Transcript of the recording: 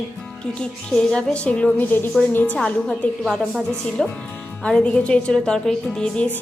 কী কী খেয়ে যাবে সেগুলো আমি রেডি করে নিয়েছি। আলু ভাতে একটু বাদাম ভাজা ছিল, আর এদিকে এঁচোড়ের তরকারি একটু দিয়ে দিয়েছি।